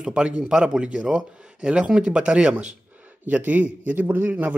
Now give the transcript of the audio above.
Στο πάρκινγκ πάρα πολύ καιρό, ελέγχουμε την μπαταρία μας. Γιατί; Γιατί μπορεί να